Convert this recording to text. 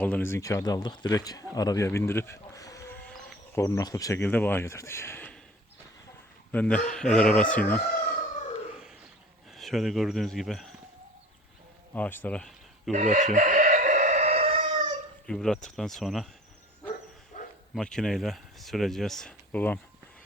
Karakoldan izin kağıdı aldık. Direkt arabaya bindirip korunaklı bir şekilde bağa getirdik. Ben de el arabasıyla şöyle gördüğünüz gibi ağaçlara gübre atıyorum. Gübre attıktan sonra makineyle süreceğiz. Babam.